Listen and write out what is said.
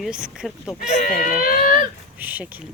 149 TL. Şu şekilde.